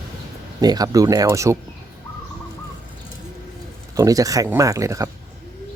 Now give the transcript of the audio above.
นี่ครับดูแนวชุบ ตรงนี้จะแข็งมากเลยนะครับ